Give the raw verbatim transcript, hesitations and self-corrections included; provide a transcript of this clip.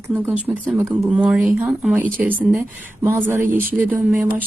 Hakkında konuşmak istiyorum. Bakın bu mor reyhan ama içerisinde bazıları yeşile dönmeye başladı.